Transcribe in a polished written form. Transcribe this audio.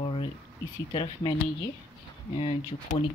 और इसी तरफ मैंने ये जो कोनिक।